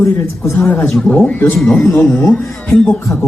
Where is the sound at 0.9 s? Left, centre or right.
Centre.